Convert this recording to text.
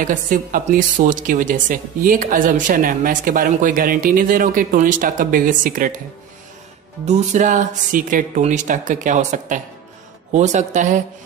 सिर्फ अपनी सोच की वजह से। ये एक अजम्पशन है, मैं इसके बारे में कोई गारंटी नहीं दे रहा हूँ कि टोनी स्टार्क का बिगेस्ट सीक्रेट है। दूसरा सीक्रेट टोनी स्टार्क का क्या हो सकता है? हो सकता है।